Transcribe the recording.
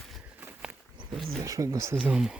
Z zeszłego sezonu.